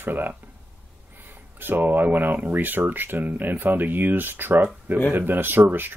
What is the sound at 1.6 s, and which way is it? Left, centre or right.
Speech, right.